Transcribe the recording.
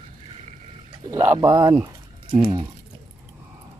Laban.